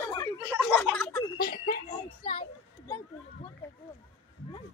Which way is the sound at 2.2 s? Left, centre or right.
Left.